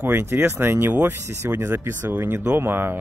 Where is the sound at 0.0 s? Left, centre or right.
Right.